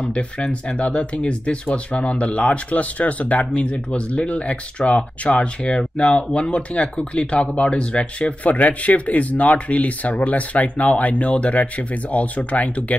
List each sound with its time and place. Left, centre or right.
0.1 s speech: left
8.5 s speech: left